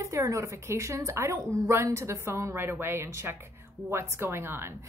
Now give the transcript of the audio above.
If there are notifications, I don't run to the phone right away and check what's going on.